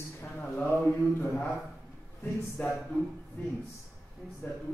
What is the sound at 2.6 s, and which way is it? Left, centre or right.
Speech, centre.